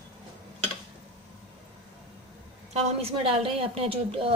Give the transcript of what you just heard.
अब हम इसमें डाल रहे हैं अपने जो